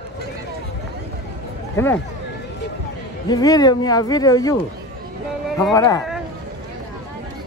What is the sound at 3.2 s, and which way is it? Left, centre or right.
Speech, centre.